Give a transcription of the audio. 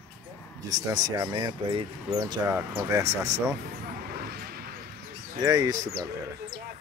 Distanciamento aí durante a conversação. E é isso, galera.